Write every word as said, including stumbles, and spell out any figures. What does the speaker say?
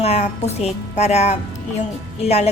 Pusit para yung ilalagay.